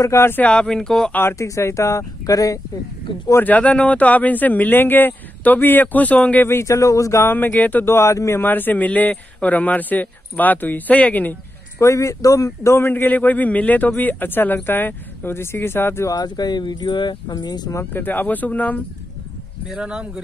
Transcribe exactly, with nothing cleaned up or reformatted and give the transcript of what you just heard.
प्रकार से आप इनको आर्थिक सहायता करें और ज़्यादा ना हो तो आप इनसे मिलेंगे तो भी ये खुश होंगे, भाई चलो उस गांव में गए तो दो आदमी हमारे से मिले और हमारे से बात हुई, सही है कि नहीं? कोई भी दो दो मिनट के लिए कोई भी मिले तो भी अच्छा लगता है। और इसी के साथ जो आज का ये वीडियो है हम यही समाप्त करते हैं। आपका शुभ नाम? मेरा नाम।